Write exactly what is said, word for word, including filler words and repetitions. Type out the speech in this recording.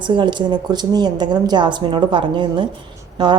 കളിച്ചതിനെക്കുറിച്ച് നീ എന്തെങ്കിലും ജാസ്മിനോട് പറഞ്ഞോ എന്ന് നോറ.